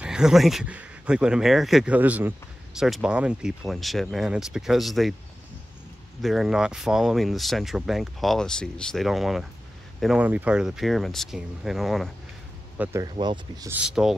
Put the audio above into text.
Like when America goes and starts bombing people and shit, man, it's because they're not following the central bank policies. They don't want to be part of the pyramid scheme. They don't want to let their wealth be just stolen.